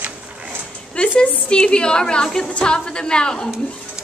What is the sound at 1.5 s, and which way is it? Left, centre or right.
A woman's voice, centre.